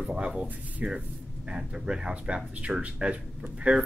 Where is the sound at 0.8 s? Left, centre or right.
Right.